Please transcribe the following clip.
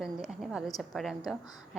అని వాళ్ళు చెప్పడంతో.